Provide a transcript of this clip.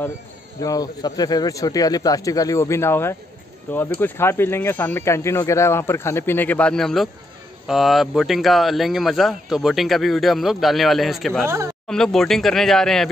और जो सबसे फेवरेट छोटी वाली प्लास्टिक वाली वो भी नाव है। तो अभी कुछ खा पी लेंगे, सामने कैंटीन वगैरह है, वहाँ पर खाने पीने के बाद में हम लोग बोटिंग का लेंगे मज़ा। तो बोटिंग का भी वीडियो हम लोग डालने वाले हैं। इसके बाद हम लोग बोटिंग करने जा रहे हैं।